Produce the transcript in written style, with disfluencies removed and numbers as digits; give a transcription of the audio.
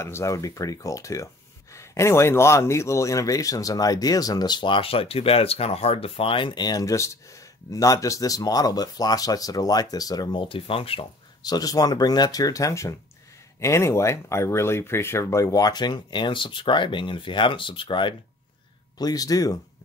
That would be pretty cool too. Anyway, a lot of neat little innovations and ideas in this flashlight. Too bad it's kind of hard to find, and just not just this model, but flashlights that are like this, that are multifunctional. So just wanted to bring that to your attention. Anyway, I really appreciate everybody watching and subscribing. And if you haven't subscribed, please do.